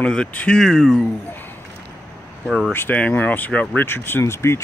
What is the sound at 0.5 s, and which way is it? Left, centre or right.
Speech, centre.